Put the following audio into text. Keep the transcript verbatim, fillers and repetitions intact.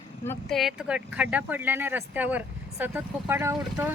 मग ते खड्डा पडल्याने रस्त्यावर सतत फुफाटा उडतो.